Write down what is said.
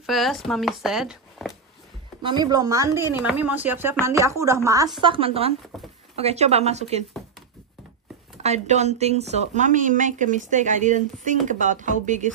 First, Mami said, Mami belum mandi nih. Mami mau siap-siap mandi. Aku udah masak, teman-teman. Oke, coba masukin. I don't think so. Mami make a mistake. I didn't think about how big is.